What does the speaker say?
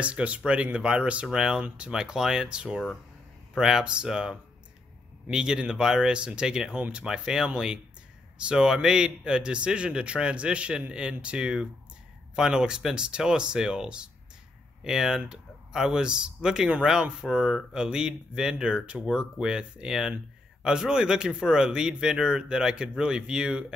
Risk of spreading the virus around to my clients, or perhaps me getting the virus and taking it home to my family. So I made a decision to transition into final expense telesales. And I was looking around for a lead vendor to work with, and I was really looking for a lead vendor that I could really view